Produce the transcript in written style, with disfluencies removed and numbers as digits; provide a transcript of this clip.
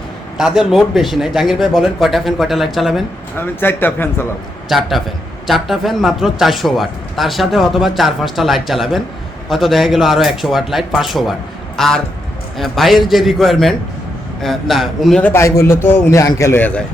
তাদের লোড বেশি নাই। জাহাঙ্গীর ভাই বলেন, কয়টা ফ্যান কয়টা লাইট চালাবেন? আমি 4টা ফ্যান চালাবো। 4টা ফ্যান, 4টা ফ্যান মাত্র 400 ওয়াট, তার সাথে অথবা 4-5টা লাইট চালাবেন, হয়তো দেখা গেল আরও 100 watt light, 500 watt. আর ভাইয়ের যে রিকোয়ারমেন্ট, না উনারে ভাই বললে তো উনি আঙ্কেল হয়ে যায়।